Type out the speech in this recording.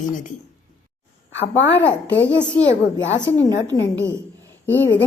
అపార తేజస్వియగు వ్యాసుని నోటి నుండి ఈ విధంగా.